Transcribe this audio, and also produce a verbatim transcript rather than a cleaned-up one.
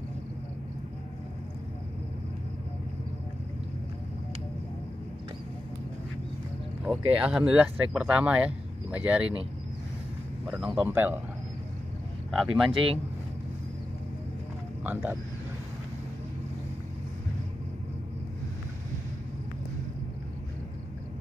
Oke, alhamdulillah strike pertama ya, lima jari nih. Merenung tompel. Rapi mancing. Mantap.